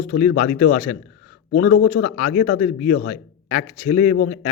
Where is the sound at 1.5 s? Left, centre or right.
Left.